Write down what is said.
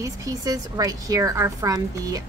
These pieces right here are from the